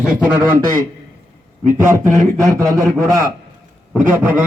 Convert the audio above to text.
చేస్తున్నటువంటి విద్యార్థులందరికీ కూడా హృదయపూర్వకంగా.